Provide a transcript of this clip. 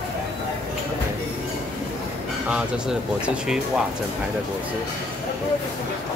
啊，这是果汁区，哇，整排的果汁。